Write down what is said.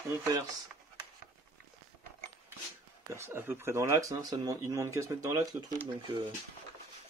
On perce à peu près dans l'axe, hein, il demande qu'à se mettre dans l'axe le truc, donc.